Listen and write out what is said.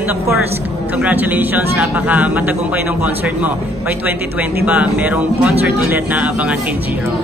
And of course, congratulations, napaka matagumpay ng concert mo. By 2020 ba, merong concert ulit na abangan kay Jiro?